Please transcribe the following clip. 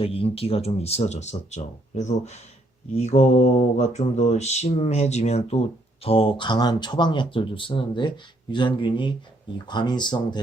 인기가 좀 있어졌었죠. 그래서 이거가 좀 더 심해지면 또 더 강한 처방약들도 쓰는데 유산균이 이 과민성.